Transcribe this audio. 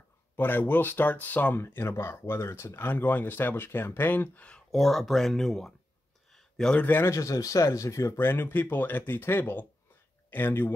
but I will start some in a bar, whether it's an ongoing established campaign or a brand new one. The other advantage, as I've said, is if you have brand new people at the table and you